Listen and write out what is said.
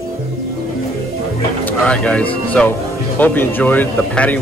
All right, guys, so hope you enjoyed the Patty